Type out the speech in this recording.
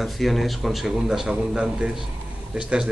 Canciones con segundas abundantes, esta es.